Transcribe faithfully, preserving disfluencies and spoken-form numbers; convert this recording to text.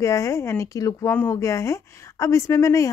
गया है, यानी कि लुकवार्म हो गया है। अब इसमें मैंने यहाँ।